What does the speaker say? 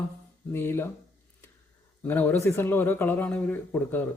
നീല, അങ്ങനെ ഓരോ സീസണിലും ഓരോ കളറാണ് ഇവർ കൊടുക്കാറ്.